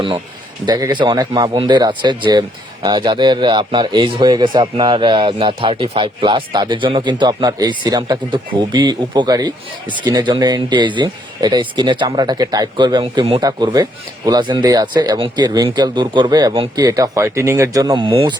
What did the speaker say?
জন্য। দেখা গেছে অনেক মা বোনদের আছে যে যাদের আপনার এজ হয়ে গেছে আপনার 35+, তাদের জন্য কিন্তু আপনার এই সিরামটা কিন্তু খুবই উপকারী স্কিনের জন্য, অ্যান্টি এজিং। এটা স্কিনের চামড়াটাকে টাইট করবে এবং কি মোটা করবে, কোলাজেন দিয়ে আছে, এবং কি রিঙ্কেল দূর করবে, এবং কি এটা হোয়াইটেনিং এর জন্য মোস্ট।